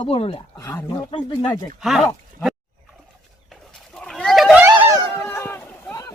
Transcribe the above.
બોલો લ્યા. હારું. ના જાય. હા.